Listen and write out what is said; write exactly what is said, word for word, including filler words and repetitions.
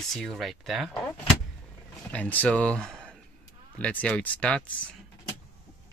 E C U right there. And so let's see how it starts.